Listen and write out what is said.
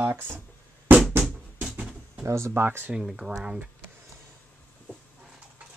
Box. That was the box hitting the ground.